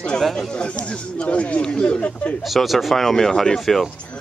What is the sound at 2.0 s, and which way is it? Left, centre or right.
Speech, left.